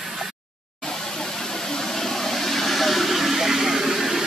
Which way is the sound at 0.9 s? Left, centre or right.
Centre.